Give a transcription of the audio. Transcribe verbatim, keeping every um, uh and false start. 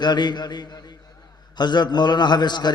কারি হযরত মৌলানা হাফেজ কারি।